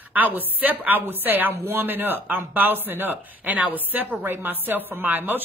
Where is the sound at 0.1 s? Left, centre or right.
Right.